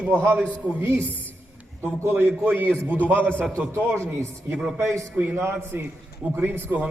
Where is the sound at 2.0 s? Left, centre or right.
Right.